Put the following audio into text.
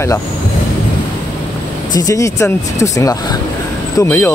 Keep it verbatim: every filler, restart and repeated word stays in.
了，直接一针就行了，都没有。